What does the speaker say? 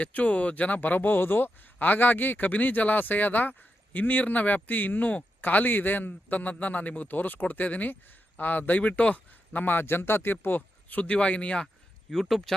ಹೆಚ್ಚು ಜನ ಬರಬಹುದು. ಹಾಗಾಗಿ ಕಬಿನಿ ಜಲಾಶಯದ ಹಿನ್ನೀರಿನ ವ್ಯಾಪ್ತಿ ಇನ್ನೂ ಖಾಲಿ ಇದೆ ಅಂತನ್ನೋದನ್ನ ನಾನು ನಿಮಗೆ ತೋರಿಸ್ಕೊಡ್ತಾ ಇದ್ದೀನಿ. ದಯವಿಟ್ಟು ನಮ್ಮ ಜನತಾ ತೀರ್ಪು ಸುದ್ದಿವಾಹಿನಿಯ ಯೂಟ್ಯೂಬ್.